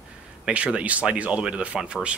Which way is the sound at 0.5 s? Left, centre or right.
Centre.